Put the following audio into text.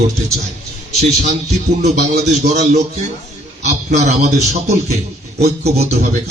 করতে চায়। সেই শান্তিপূর্ণ বাংলাদেশ গড়ার লক্ষ্যে আপনার আমাদের সকলকে ঐক্যবদ্ধভাবে।